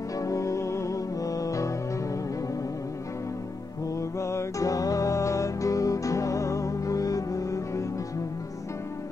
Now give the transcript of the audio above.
Full of hope, for our God will come with a vengeance.